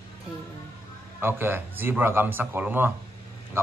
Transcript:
Thei lo. Ok, zebra gamsa kol maw?